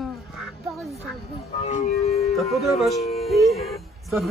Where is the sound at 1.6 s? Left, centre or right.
Left.